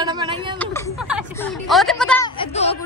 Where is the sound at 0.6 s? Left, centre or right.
Centre.